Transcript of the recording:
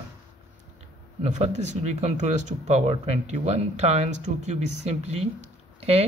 Now for this will become 2 raised to power 21 times 2 cube is simply 8.